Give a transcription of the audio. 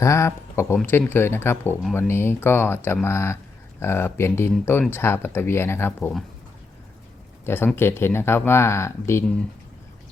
ครับกับผมเช่นเคยนะครับผมวันนี้ก็จะมา เปลี่ยนดินต้นชาปัตตาเวียนะครับผม จะสังเกตเห็นนะครับว่าดิน